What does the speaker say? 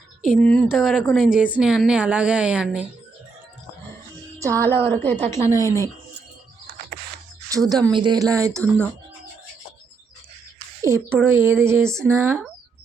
ఇంతవరకు నేను చేసినవి అన్నీ అలాగే అయ్యాయి. చాలా వరకు అయితే అట్లనే అయినాయి. చూద్దాం ఇది ఎలా అవుతుందో. ఎప్పుడు ఏది చేసినా.